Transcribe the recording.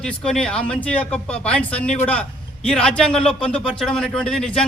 తీసుకొని ఆ మంచి యొక్క పాయింట్స్ అన్ని కూడా ఈ రాజ్యాంగంలో పొందుపరచడం అనేటువంటిది నిజంగా.